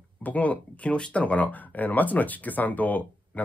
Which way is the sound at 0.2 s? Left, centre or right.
Left.